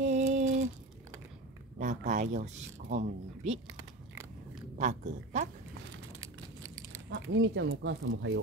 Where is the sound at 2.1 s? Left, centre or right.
Right.